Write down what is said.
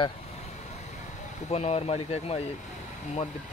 उपनगरपालिकामा मध्य।